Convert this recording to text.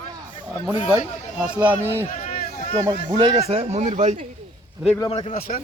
মনির ভাই, আসলে আমি একটু আমার ভুলে গেছে, মনির ভাই রেগুলার আমার এখানে আসেন।